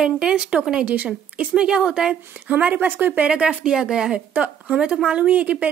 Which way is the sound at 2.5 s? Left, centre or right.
Right.